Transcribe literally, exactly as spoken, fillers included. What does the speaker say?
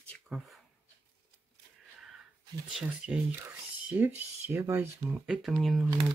Вот сейчас я их все-все возьму. Это мне нужно.